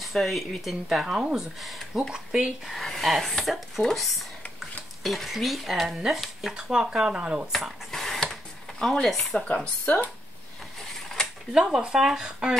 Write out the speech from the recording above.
Feuille 8,5 par 11. Vous coupez à 7 pouces et puis à 9 et 3 quarts dans l'autre sens. On laisse ça comme ça. Là, on va faire un